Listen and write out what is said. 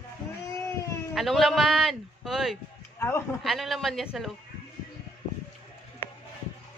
Anong laman? Hoy. Anong laman niya sa loob?